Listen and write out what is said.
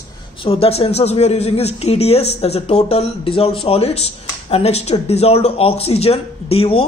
So that sensors we are using is TDS, that's a total dissolved solids, and next dissolved oxygen DO.